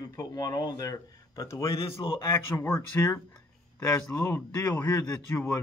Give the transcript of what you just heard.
Put one on there, but the way this little action works here, there's a little deal here that you would.